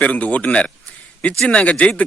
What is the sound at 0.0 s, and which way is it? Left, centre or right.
Speech, left.